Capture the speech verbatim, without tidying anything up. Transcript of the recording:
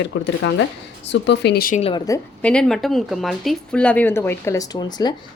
கொடுத்துருக்காங்க. சூப்பர் ஃபினிஷிங்கில் வருது. பெண்டன்ட் மட்டும் உங்களுக்கு மல்டி, ஃபுல்லாகவே வந்து ஒயிட் கலர் ஸ்டோன்ஸில்.